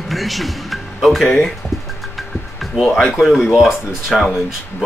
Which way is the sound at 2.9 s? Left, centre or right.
Centre.